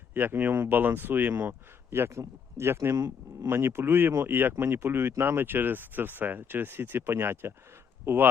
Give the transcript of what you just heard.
Як в ньому балансуємо, як ним маніпулюємо і як маніпулюють нами через це все, через всі ці поняття. Увага!